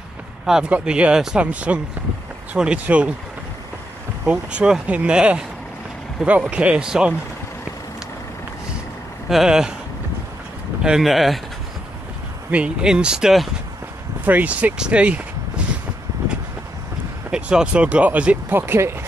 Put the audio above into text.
I've got the Samsung 22 Ultra in there without a case on, and me Insta360. It's also got a zip pocket.